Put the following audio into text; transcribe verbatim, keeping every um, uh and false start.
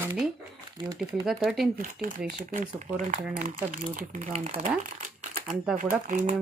అండి బ్యూటిఫుల్గా thirteen fifty free shipping. So coral చూడండి ఎంత బ్యూటిఫుల్గా ఉంది కదా, అంతా కూడా ప్రీమియం.